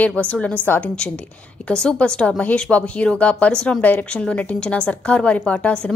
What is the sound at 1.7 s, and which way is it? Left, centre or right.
A woman's voice, centre.